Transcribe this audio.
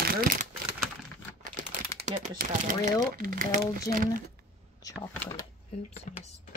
Yep, just strawberry. Real Belgian chocolate. Oops, I just.